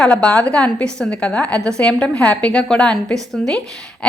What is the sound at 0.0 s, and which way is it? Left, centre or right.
A woman's voice, centre.